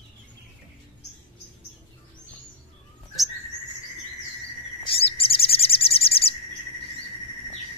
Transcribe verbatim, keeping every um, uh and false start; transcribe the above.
(no speech)